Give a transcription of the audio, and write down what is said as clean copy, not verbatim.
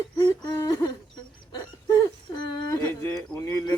এই যে উনি।